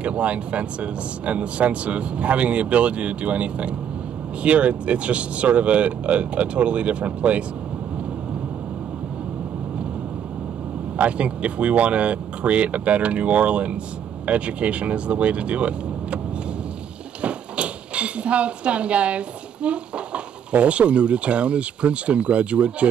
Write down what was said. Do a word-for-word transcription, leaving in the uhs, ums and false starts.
Lined fences and the sense of having the ability to do anything. Here, it, it's just sort of a, a, a totally different place. I think if we want to create a better New Orleans, education is the way to do it. This is how it's done, guys. Also new to town is Princeton graduate Jay.